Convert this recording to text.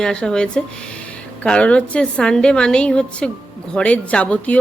আসা হয়েছে। কারণ হচ্ছে সানডে মানেই হচ্ছে ঘরের যাবতীয়।